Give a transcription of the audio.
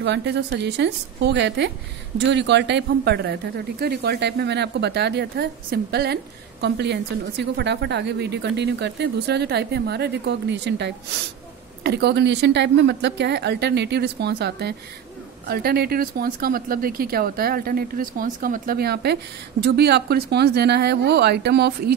Advantage और suggestions हो गए थे जो रिकॉल टाइप हम पढ़ रहे थे। तो ठीक है, रिकॉल टाइप में मैंने आपको बता दिया था simple and comprehension, उसी को फटाफट आगे वीडियो कंटिन्यू करते हैं। दूसरा जो टाइप है हमारा recognition type. Recognition type में मतलब क्या है, अल्टरनेटिव रिस्पॉन्स आते हैं। अल्टरनेटिव रिस्पॉन्स का मतलब देखिए क्या होता है। अल्टरनेटिव रिस्पॉन्स का मतलब यहाँ पे जो भी आपको रिस्पॉन्स देना है वो item of each.